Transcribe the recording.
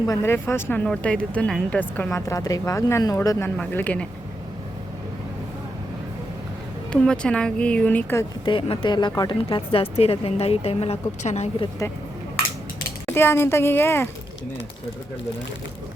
ಬಂದರೆ ಫಸ್ಟ್ ನಾನು ನೋಡ್ತಾ ಇದ್ದಿದ್ದು ನನ್ನ ಡ್ರೆಸ್ಗಳು ಮಾತ್ರ. ಆದರೆ ಇವಾಗ ನಾನು ನೋಡೋದು ನನ್ನ ಮಗಳಿಗೇನೆ. ತುಂಬ ಚೆನ್ನಾಗಿ ಯೂನಿಕ್ ಆಗಿದೆ ಮತ್ತು ಎಲ್ಲ ಕಾಟನ್ ಕ್ಲಾತ್ಸ್ ಜಾಸ್ತಿ ಇರೋದ್ರಿಂದ ಈ ಟೈಮಲ್ಲಿ ಹಾಕೋಕೆ ಚೆನ್ನಾಗಿರುತ್ತೆ. ನಿನ್ನ ತಂಗಿಗೆ. ಸ್ವೆಟರ್ ಕೇಳ್ದೇನೆ.